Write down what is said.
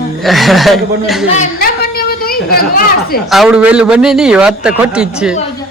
ના બને હવે તો ઈ વાર છે. આવડું વહેલું બને નહીં, વાત તો ખોટી જ છે.